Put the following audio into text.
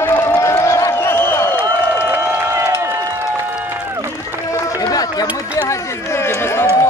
Ребят, мы бегать здесь будем, мы.